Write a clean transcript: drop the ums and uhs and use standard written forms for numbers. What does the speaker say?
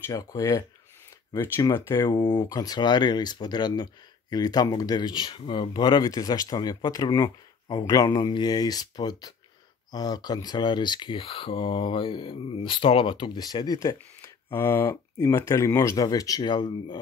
Ako je već imate u kancelariji ili ispod radno ili tamo gde već boravite, zašto vam je potrebno, a uglavnom je ispod kancelarijskih stolova tu gde sedite. Imate li možda već, jel,